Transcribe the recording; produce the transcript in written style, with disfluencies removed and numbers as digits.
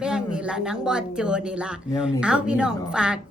พงนี่ล่ะ หนังบอสโจนี่ล่ะ แนวนี้ เอาพี่น้องฝาก